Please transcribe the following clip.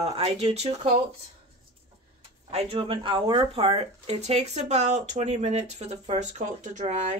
I do two coats. I do them an hour apart. It takes about 20 minutes for the first coat to dry.